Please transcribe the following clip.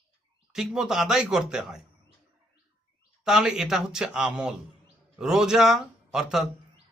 ঠিকমতো আদায় করতে হয়। তাহলে এটা হচ্ছে আমল। রোজা অর্থাৎ